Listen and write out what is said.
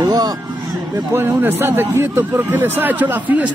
Le pone un estate quieto porque les ha hecho la fiesta.